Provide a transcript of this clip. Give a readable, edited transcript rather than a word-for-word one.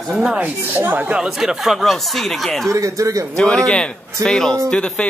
Nice. Oh my God, let's get a front row seat again. Do it again, do it again. Do it again. Two. Fadals. Do the fadals.